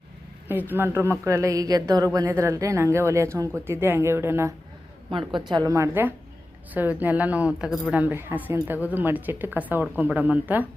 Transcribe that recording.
ಯಜಮಾನ್ರು ಮಕ್ಕಳೆಲ್ಲ ಈಗ ಎದ್ದು ಹೊರಗೆ ಬಂದಿದ್ರಲ್ರಿ, ನನಗೆ ಒಲೆ ಹಚ್ಕೊಂಡು ಕೂತಿದ್ದೆ, ಹಂಗೆ ವಿಡಿಯೋನ ಮಾಡ್ಕೊ ಚಾಲು ಮಾಡಿದೆ. ಸೊ ಇದನ್ನೆಲ್ಲನೂ ತೆಗೆದು ಬಿಡಮ್ರಿ, ಹಸಿನ ತೆಗೆದು ಮಡಚಿಟ್ಟು ಕಸ ಹೊಡ್ಕೊಂಬಿಡಮಂತ.